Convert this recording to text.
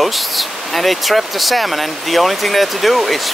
Posts, and they trapped the salmon, and the only thing they had to do is